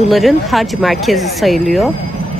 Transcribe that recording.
Hinduların hac merkezi sayılıyor.